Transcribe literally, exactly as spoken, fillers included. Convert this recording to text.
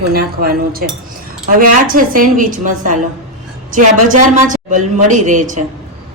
નાખવાનું છે. હવે આ છે સેન્ડવિચ મસાલો, જે આ બજારમાં છે, મળી રહે છે.